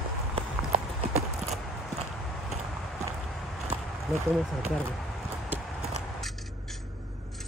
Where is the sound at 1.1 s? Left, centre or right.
Right.